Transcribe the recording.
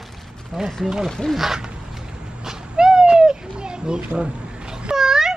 I don't see a lot of food. Hey. Oh, sorry.